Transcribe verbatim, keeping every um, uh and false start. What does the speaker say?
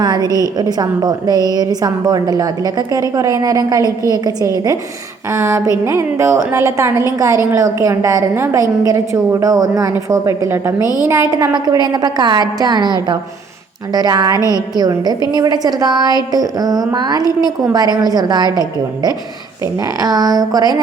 മാതിരി ഒരു സംഭവം, ദേ ഈ ഒരു സംഭവം ഉണ്ടല്ലോ, അതിലൊക്കെ കയറി കുറേ നേരം കളിക്കുകയൊക്കെ ചെയ്ത്. പിന്നെ എന്തോ നല്ല തണലും കാര്യങ്ങളൊക്കെ ഉണ്ടായിരുന്നു. ഭയങ്കര ചൂടോ ഒന്നും അനുഭവപ്പെട്ടില്ല കേട്ടോ. മെയിനായിട്ട് നമുക്കിവിടെ നിന്നപ്പോൾ കാറ്റാണ് കേട്ടോ. അതുകൊണ്ട് ഒരു ആനയൊക്കെ ഉണ്ട്. പിന്നെ ഇവിടെ ചെറുതായിട്ട് മാലിന്യ കൂമ്പാരങ്ങൾ ചെറുതായിട്ടൊക്കെ ഉണ്ട്. പിന്നെ കുറേ.